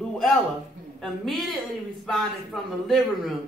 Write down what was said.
Luella immediately responded from the living room.